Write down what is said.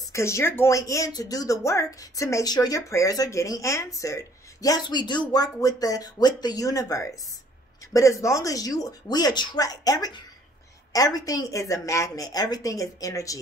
Because you're going in to do the work to make sure your prayers are getting answered. Yes, we do work with the universe. But as long as we attract, everything is a magnet. Everything is energy.